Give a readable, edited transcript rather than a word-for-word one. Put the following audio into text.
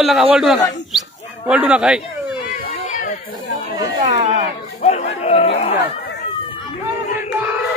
नका, ओरडू नका, ओरडू नका.